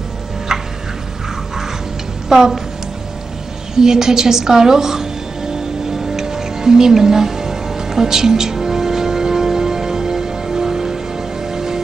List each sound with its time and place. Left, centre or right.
0.5 s tick-tock: centre
2.2 s speech: centre
3.7 s music: centre